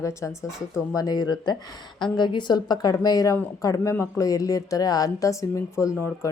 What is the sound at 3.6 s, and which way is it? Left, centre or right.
Speech, left.